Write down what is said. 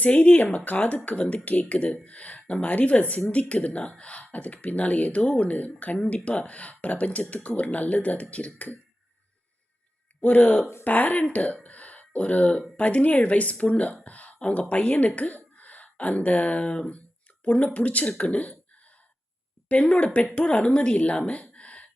செய்தி நம்ம காதுக்கு வந்து கேட்குது, நம்ம அறிவை சிந்திக்குதுன்னா அதுக்கு பின்னால் ஏதோ ஒன்று கண்டிப்பாக பிரபஞ்சத்துக்கு ஒரு நல்லது அதுக்கு இருக்குது. ஒரு பேரண்ட்டு, ஒரு 17 வயசு பொண்ணு, அவங்க பையனுக்கு அந்த பொண்ணை பிடிச்சிருக்குன்னு பெண்ணோட பெற்றோர் அனுமதி இல்லாமல்.